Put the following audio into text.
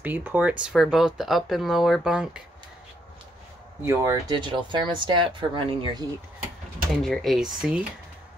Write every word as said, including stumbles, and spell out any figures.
B ports for both the up and lower bunk, your digital thermostat for running your heat and your A C.